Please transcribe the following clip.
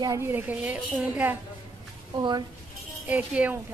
यहाँ जी देखें, ये ऊँट है और एक ये ऊँट है।